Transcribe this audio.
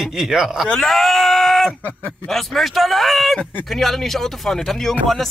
Ja. Ja, lang! Lass mich da lang! Können die alle nicht Auto fahren, das haben die irgendwo anders.